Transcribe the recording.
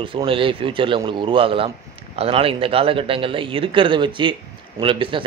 சூழ்நிலை ஃப்யூச்சரில் உங்களுக்கு உருவாகலாம். அதனால் இந்த காலகட்டங்களில் இருக்கிறத வச்சு உங்களை பிஸ்னஸ்.